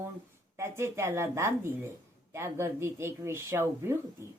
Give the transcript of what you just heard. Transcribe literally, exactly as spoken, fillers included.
त्याचे त्याला दान दिले. त्या गर्दीत एक वेश्या उभी होती.